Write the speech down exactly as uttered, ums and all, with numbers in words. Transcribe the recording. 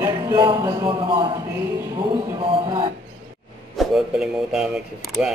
Next up, let's welcome on stage, host of all time. Huwag kalimutan mag-subscribe.